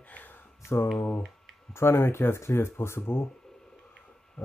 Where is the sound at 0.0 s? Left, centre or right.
Left.